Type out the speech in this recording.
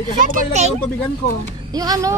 Saan ko ba ilagay yung tubigan ko? Yung ano,